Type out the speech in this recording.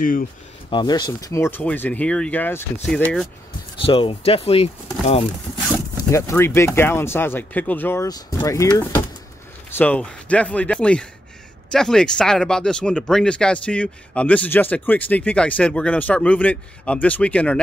There's some more toys in here, you guys can see there. So definitely, I got three big gallon size like pickle jars right here. So definitely, definitely, definitely excited about this one to bring this guys to you. This is just a quick sneak peek. Like I said, we're going to start moving it this weekend or next.